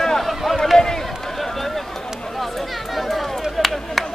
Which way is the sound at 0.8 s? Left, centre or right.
Left.